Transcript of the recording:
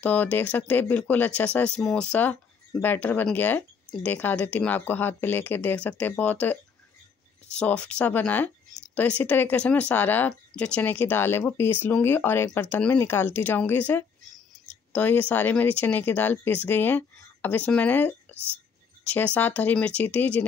तो देख सकते हैं बिल्कुल अच्छा सा स्मूथ सा बैटर बन गया है। दिखा देती मैं आपको हाथ पे लेके, देख सकते हैं बहुत सॉफ्ट सा बना है। तो इसी तरीके से मैं सारा जो चने की दाल है वो पीस लूँगी और एक बर्तन में निकालती जाऊँगी इसे। तो ये सारे मेरी चने की दाल पीस गई हैं। अब इसमें मैंने 6-7 हरी मिर्ची थी जिन्हें।